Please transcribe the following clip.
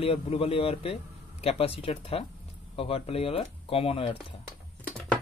और ब्लू वाली वायर पे कैपेसिटर था और व्हाइट वाली wire common wire था।